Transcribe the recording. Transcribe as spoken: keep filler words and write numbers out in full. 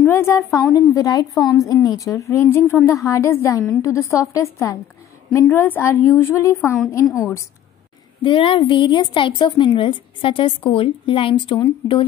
Minerals are found in varied forms in nature, ranging from the hardest diamond to the softest talc. Minerals are usually found in ores. There are various types of minerals such as coal, limestone, dolomite.